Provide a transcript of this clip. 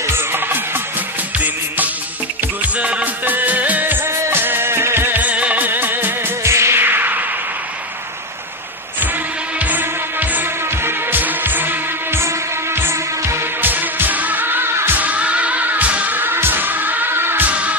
दिन गुजरते हैं।